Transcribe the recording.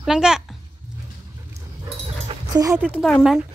Langga. Say hi, Tito Norman.